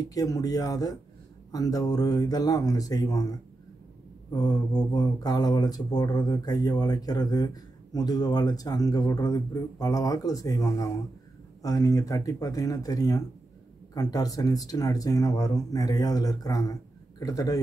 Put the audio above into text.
முடியாத அந்த ஒரு இதெல்லாம் அவங்க செய்வாங்க. காலை வளைச்சி போடுறது, கையை வளைக்கிறது, முதுகை வளைச்சி அங்கே விடுறது, இப்படி பல வாக்கில் செய்வாங்க அவங்க. அதை நீங்கள் தட்டி பார்த்தீங்கன்னா தெரியும். கண்டார்சனிஸ்ட்டுன்னு அடிச்சிங்கன்னா வரும். நிறையா அதில் இருக்கிறாங்க. கிட்டத்தட்ட.